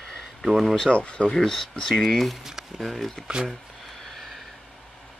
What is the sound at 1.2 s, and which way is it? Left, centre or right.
Speech, centre.